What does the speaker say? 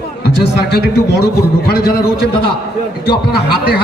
আচ্ছা, সার্কেলটা একটু বড় করুন। ওখানে যারা রয়েছেন দাদা, একটু আপনারা হাতে।